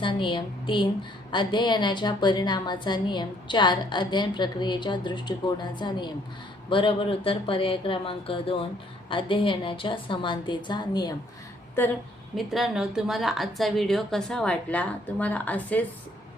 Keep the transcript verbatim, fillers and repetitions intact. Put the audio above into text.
नियम. तीन, अध्ययनाच्या परिणामाचा नियम. चार, अध्ययन प्रक्रियेच्या दृष्टिकोनाचा नियम. बरोबर उत्तर पर्याय क्रमांक दोन, अध्ययनाच्या समानतेचा नियम. तर मित्रांनो, तुम्हाला आजचा व्हिडिओ कसा वाटला? तुम्हाला असेच.